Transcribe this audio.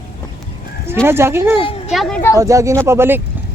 Sige na, jogging na. Jogging daw. Oh, jogging na pabalik.